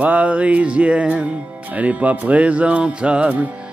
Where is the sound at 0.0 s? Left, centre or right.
Right.